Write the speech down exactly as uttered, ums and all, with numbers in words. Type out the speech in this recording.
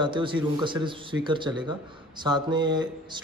आते हो उसी रूम का सिर्फ स्पीकर चलेगा। साथ में।